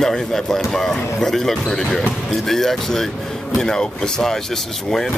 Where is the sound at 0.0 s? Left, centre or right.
Centre.